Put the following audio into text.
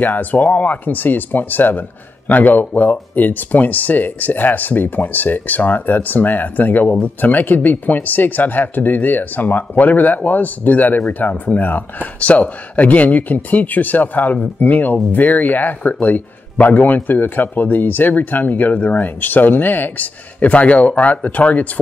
Guys, well, all I can see is 0.7. And I go, well, it's 0.6. It has to be 0.6. All right, that's the math. And they go, well, to make it be 0.6, I'd have to do this. I'm like, whatever that was, do that every time from now on. So again, you can teach yourself how to mill very accurately by going through a couple of these every time you go to the range. So next, if I go, all right, the target's